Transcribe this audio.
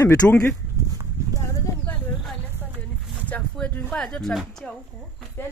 Mitungi? Unajua nilikuwa nimebeba leso ndio nisijichafue, juu nilikuwa najua tutapitia huku.